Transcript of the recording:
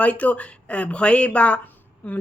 হয়তো ভয়ে বা।